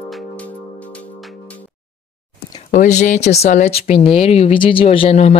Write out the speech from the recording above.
Oi gente, eu sou a Lete Pinheiro e o vídeo de hoje é nós.